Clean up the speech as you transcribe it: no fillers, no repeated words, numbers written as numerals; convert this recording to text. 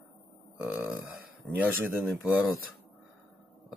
Неожиданный поворот.